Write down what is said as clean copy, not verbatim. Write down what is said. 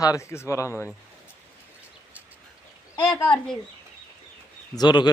আর কিছু করা না জানি। জোর করে।